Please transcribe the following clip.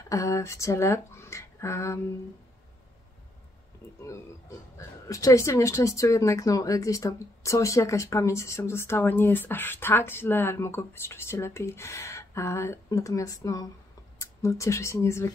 w ciele. Szczęście w nieszczęściu jednak no, gdzieś tam coś, jakaś pamięć coś tam została, nie jest aż tak źle, ale mogło być oczywiście lepiej. Natomiast no cieszę się niezwykle.